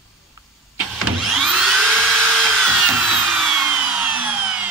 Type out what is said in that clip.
(no speech)